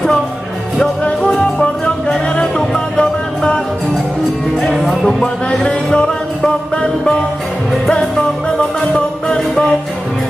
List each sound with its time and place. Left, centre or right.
1.6 s music: left
4.6 s music: centre
5.6 s music: centre